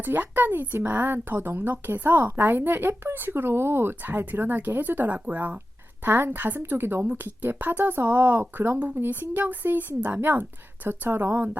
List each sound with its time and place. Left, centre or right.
0.0 s speech: right
6.0 s speech: right